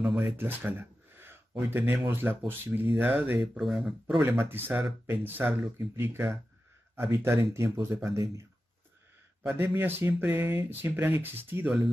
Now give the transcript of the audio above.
Autónoma de Tlaxcala. Hoy tenemos la posibilidad de problematizar, pensar lo que implica habitar en tiempos de pandemia. Pandemias siempre han existido a lo